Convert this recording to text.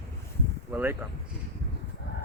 Велика.